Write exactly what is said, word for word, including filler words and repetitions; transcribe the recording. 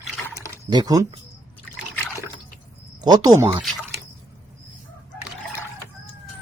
দেখুন কত মাছ।